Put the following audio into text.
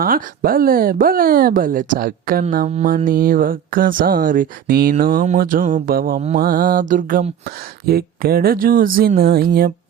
భలే భలే భలే చక్కనమ్మ నీ ఒక్కసారి నీ నోము చూపవమ్మా దుర్గమ్మ. ఎక్కడ చూసినా అయ్యప్ప.